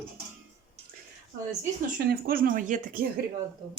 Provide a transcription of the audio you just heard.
Але звісно, що не в кожного є такий агрегат вдома.